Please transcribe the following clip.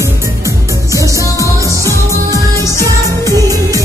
就像我说我爱上你。